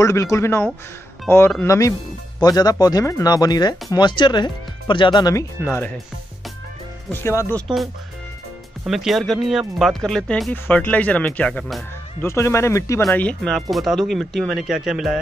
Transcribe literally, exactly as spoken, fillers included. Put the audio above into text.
बिल्कुल भी ना हो और नमी बहुत ज़्यादा पौधे में ना बनी रहे, मॉइस्चर रहे पर ज़्यादा नमी ना रहे। उसके बाद दोस्तों हमें केयर करनी है। अब बात कर लेते हैं कि फर्टिलाइज़र हमें क्या करना है। दोस्तों जो मैंने मिट्टी बनाई है, मैं आपको बता दूं कि मिट्टी में मैंने क्या क्या मिलाया है।